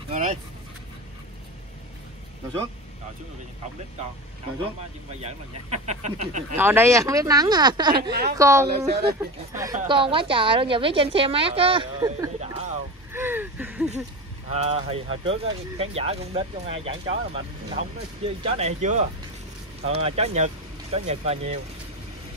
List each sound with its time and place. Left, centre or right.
0.1 s dog: right
5.2 s speech: right
6.5 s a woman's voice: centre
7.9 s a woman's voice: right
8.4 s a woman's voice: centre
8.6 s a woman's voice: right
9.2 s a woman's voice: centre
13.1 s a sound: centre
14.5 s speech: centre